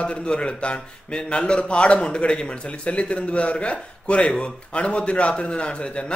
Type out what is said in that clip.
திருந்துவர்களுக்கு தான் நல்ல ஒரு பாடம் ஒன்று கிடைக்கும் சொல்லி திருந்துபவர்கள் குறைவு. அனுபவத்தினூடாக திருந்தினாங்கன்னு சொல்லி சொன்னா.